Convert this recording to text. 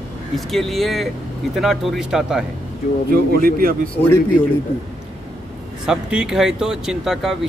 इसके लिए इतना टूरिस्ट आता है। जो ODP अभी ODP. सब ठीक है तो चिंता का।